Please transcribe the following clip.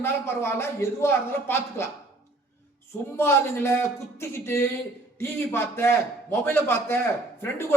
இருந்தாலும் பரவாயில்ல, எதுவாக இருந்தாலும் பார்த்துக்கலாம். சும்மா அதுங்களை குத்திக்கிட்டு டிவி பார்த்த, மொபைலை பார்த்த, ஃப்ரெண்டு கூட.